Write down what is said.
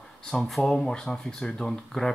some foam or something so you don't grab.